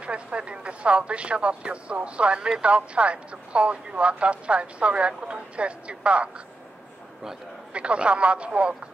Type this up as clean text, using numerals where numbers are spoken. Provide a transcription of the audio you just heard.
Interested in the salvation of your soul, so I made out time to call you at that time. Sorry, I couldn't text you back. Right. Because I'm at work.